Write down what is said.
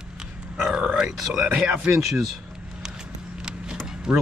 All right, so that half inch is